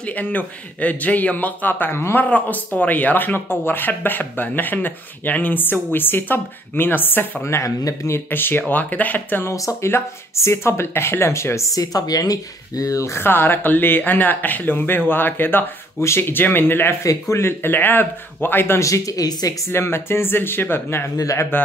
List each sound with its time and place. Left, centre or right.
0.0 s speech: left
7.4 s speech: left
8.3 s speech: left
9.5 s speech: left
17.0 s speech: left
18.8 s speech: left
19.7 s speech: left
21.2 s speech: left